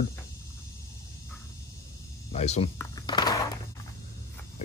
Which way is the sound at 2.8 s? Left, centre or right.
Centre.